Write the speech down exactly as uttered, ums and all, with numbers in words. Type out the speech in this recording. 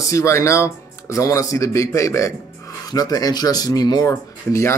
See right now is I want to see the big payback. Nothing interests me more than Deontay.